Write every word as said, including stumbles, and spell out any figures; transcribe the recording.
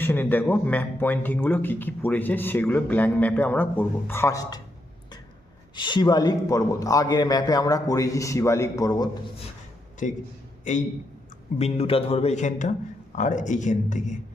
দেখো ম্যাপ পয়েন্টিংগুলো কী কী পড়েছে, সেগুলো ব্ল্যাঙ্ক ম্যাপে আমরা করব। ফার্স্ট শিবালিক পর্বত, আগের ম্যাপে আমরা করেছি শিবালিক পর্বত, ঠিক এই বিন্দুটা ধরবে এইখানটা আর এইখান থেকে।